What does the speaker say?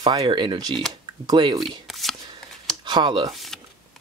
Fire Energy, Glalie, Hala,